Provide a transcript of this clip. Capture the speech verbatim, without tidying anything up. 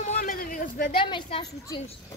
Можем да ви разведеме и сега ще училище.